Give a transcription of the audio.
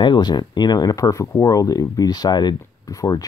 Negligent. You know, in a perfect world, it would be decided before a